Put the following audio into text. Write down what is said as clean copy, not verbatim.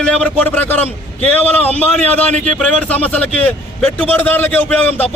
Labour code ప్రకారం కేవలం అంబానీ, అదానికి, ప్రైవేట్ సంస్థలకి, పెట్టుబడిదారులకే ఉపయోగం తప్ప.